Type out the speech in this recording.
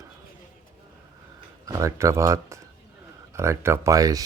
আর একটা ভাত, আর একটা পায়েস।